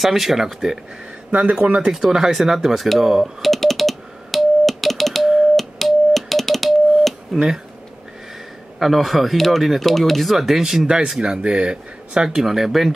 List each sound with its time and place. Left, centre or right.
0.0 s speech: centre
1.3 s speech: right
1.9 s speech: centre
2.9 s computer keyboard: centre
5.6 s music: centre
8.9 s speech: centre; by 12.4 s right
12.4 s speech: centre